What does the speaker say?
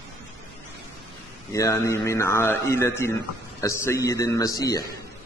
يعني من عائلة السيد المسيح.